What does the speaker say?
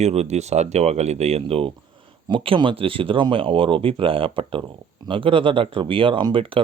ಅಭಿವೃದ್ಧಿ ಸಾಧ್ಯವಾಗಲಿದೆ ಎಂದು ಮುಖ್ಯಮಂತ್ರಿ ಸಿದ್ದರಾಮಯ್ಯ ಅವರು ಅಭಿಪ್ರಾಯಪಟ್ಟರು. ನಗರದ doctor B R. Ambedkar.